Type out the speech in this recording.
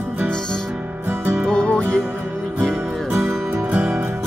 Oh yeah, yeah.